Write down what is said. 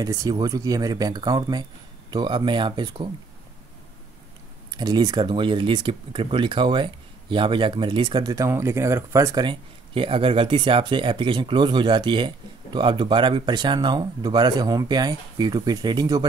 Receive हो चुकी है मेरे बैंक अकाउंट में। तो अब मैं यहाँ पे इसको रिलीज़ कर दूँगा। ये रिलीज़ की क्रिप्टो लिखा हुआ है, यहाँ पे जाके मैं रिलीज़ कर देता हूँ। लेकिन अगर फ़र्ज़ करें कि अगर गलती से आपसे एप्लीकेशन क्लोज़ हो जाती है तो आप दोबारा भी परेशान ना हो, दोबारा से होम पे आएँ, P2P trading के ऊपर।